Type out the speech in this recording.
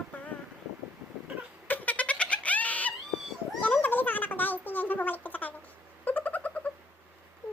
Ganun kabilis ang anak ko, guys. Tingnan niyo, bumalik sa kagad.